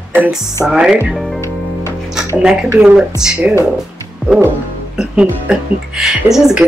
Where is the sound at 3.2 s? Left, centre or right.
Centre.